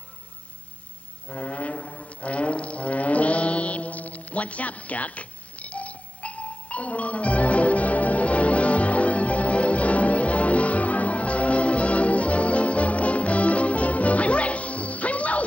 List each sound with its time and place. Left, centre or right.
1.3 s music: left